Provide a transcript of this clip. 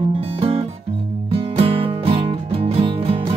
(no speech)